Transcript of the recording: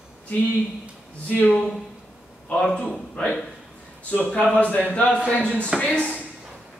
T0 R2, right? So it covers the entire tangent space.